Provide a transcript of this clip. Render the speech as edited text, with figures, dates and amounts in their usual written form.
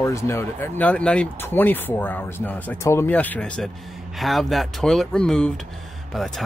Notice, not even 24 hours notice. I told him yesterday, I said, have that toilet removed by the time.